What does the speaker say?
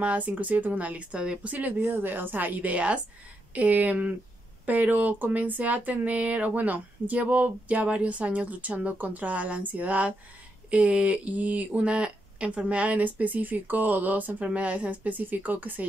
Inclusive tengo una lista de posibles videos, o sea, ideas. Pero comencé a tener, o bueno, llevo ya varios años luchando contra la ansiedad y una enfermedad en específico o dos enfermedades en específico que se